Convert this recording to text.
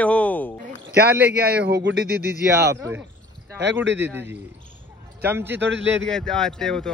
हो क्या लेके आए हो गुड्डी दीदी जी आप? है गुड्डी दीदी जी, चमची थोड़ी लेके आते हो तो।